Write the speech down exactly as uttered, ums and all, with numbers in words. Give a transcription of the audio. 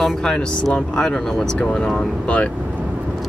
Some kind of slump. I don't know what's going on, but